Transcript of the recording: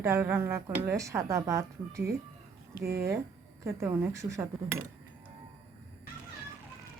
ডাল রান্না করলে সাদা ভাত রুটি দিয়ে খেতে অনেক সুস্বাদু হয়।